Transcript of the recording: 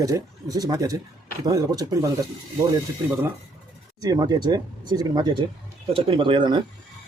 CC மாற்றியாச்சு. இப்போ இதில் போட்டு செக் பண்ணி பார்த்து, போர்டில் செக் பண்ணி பார்த்தோம்னா சிசியை மாற்றியாச்சு, சிசி பின் மாற்றியாச்சு. இப்போ செக் பண்ணி பார்த்தோம் ஏதானே.